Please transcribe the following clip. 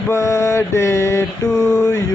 Birthday to you.